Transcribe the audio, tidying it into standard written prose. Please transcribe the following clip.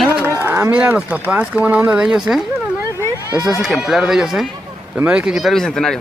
Ah, mira los papás, qué buena onda de ellos, ¿eh? Eso es ejemplar de ellos, ¿eh? Primero hay que quitar el bicentenario.